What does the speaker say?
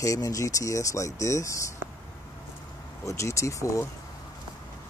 Cayman GTS like this, or GT4.